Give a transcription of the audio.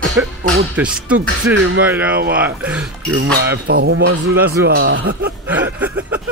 おって知っとくせにうまいな、お前。うまいパフォーマンス出すわ。